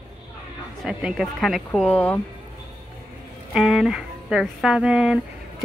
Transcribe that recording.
Which I think is kind of cool. And they're 7.